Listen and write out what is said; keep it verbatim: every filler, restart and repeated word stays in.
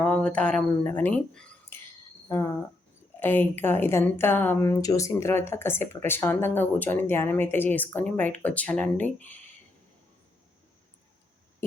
అవతారం ఉన్నవని. ఇంకా ఇదంతా చూసిన తర్వాత కాసేపు ప్రశాంతంగా కూర్చొని ధ్యానం అయితే చేసుకొని బయటకు వచ్చానండి.